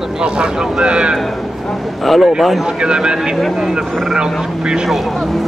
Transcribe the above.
Passer som Jeg låner den. Det med en liten fransk Peugeot.